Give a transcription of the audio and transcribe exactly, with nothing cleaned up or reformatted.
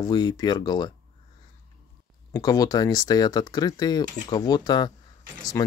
Перголы. У кого-то они стоят открытые, у кого-то.